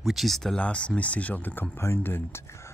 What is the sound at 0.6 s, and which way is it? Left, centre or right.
Speech, centre.